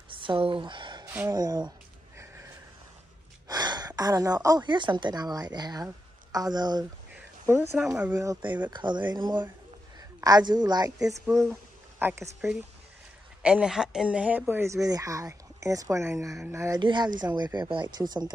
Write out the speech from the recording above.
So, I don't know. I don't know. Oh, here's something I would like to have. Although, blue is not my real favorite color anymore. I do like this blue. Like, it's pretty. And the headboard is really high. And it's $4.99. Now, I do have these on Wayfair for like 2 something.